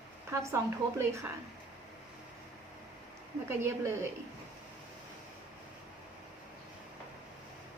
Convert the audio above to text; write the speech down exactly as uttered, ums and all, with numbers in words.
พับสองทบเลยค่ะ แล้วก็เย็บเลย